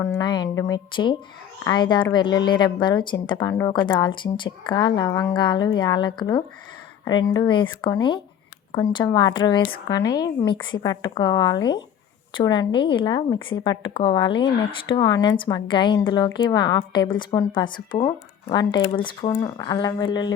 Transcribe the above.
ఉన్న ఎండుమిర్చి, 5-6 వెల్లుల్లి రెబ్బలు, చింతపండు, ఒక దాల్చిన చెక్క, లవంగాలు, యాలకులు రెండు వేసుకొని కొంచెం వాటర్ వేసుకొని మిక్సీ పట్టుకోవాలి. చూడండి, ఇలా మిక్సీ పట్టుకోవాలి. Next onions మగ్గాయి. ఇందులోకి half table spoon పసుపు, 1 టేబుల్ స్పూన్ అల్లం వెల్లుల్లి.